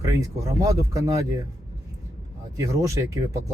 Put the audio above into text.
Українську громаду в Канаді, ті гроші, які ви поклали.